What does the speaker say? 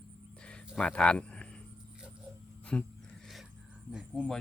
มาทาน นี่กูบ่